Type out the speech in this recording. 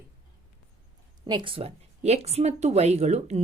Next one, X ಮತ್ತು ವೈಗಳು.